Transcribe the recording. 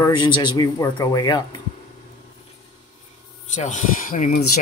Versions as we work our way up. So let me move this.